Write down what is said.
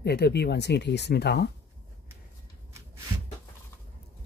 매듭이 완성이 되겠습니다.